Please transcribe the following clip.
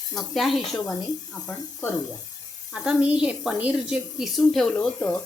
मग त्या हिशोबाने आपण करूया. आता मी हे पनीर जे किसून ठेवलं होतं.